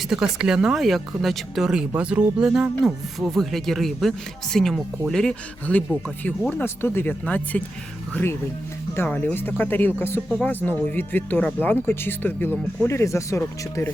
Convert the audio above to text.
Ось така скляна, як начебто риба зроблена, ну, в вигляді риби, в синьому кольорі, глибока фігурна, 119 гривень. Далі, ось така тарілка супова, знову від Віттора Бланко, чисто в білому кольорі за 44.